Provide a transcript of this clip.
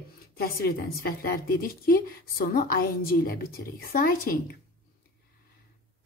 Təsvir edən sifətlər dedik ki, sonu ing ilə bitir. Exciting.